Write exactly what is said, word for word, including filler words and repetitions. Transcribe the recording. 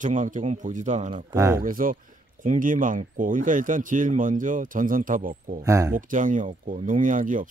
청강 쪽은 보지도 않았고 네. 그래서 공기 많고 그러니까 일단 제일 먼저 전선탑 없고 네. 목장이 없고 농약이 없고.